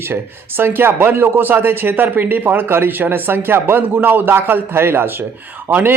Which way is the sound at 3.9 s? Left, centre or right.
Right.